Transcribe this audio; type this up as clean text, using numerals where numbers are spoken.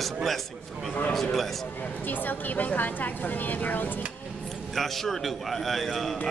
It's a blessing for me. It's a blessing. Do you still keep in contact with any of your old teammates? I sure do. I